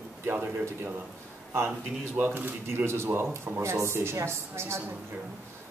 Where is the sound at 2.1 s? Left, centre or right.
Right.